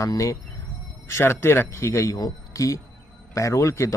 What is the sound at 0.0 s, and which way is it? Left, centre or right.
Speech, left.